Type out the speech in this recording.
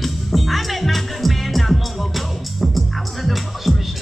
I met my good man not long ago. I was at the grocery store.